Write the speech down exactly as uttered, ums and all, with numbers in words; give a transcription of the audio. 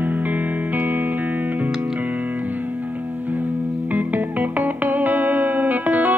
(no speech)